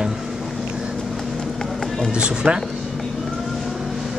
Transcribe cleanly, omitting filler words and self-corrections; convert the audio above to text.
Of the souffle.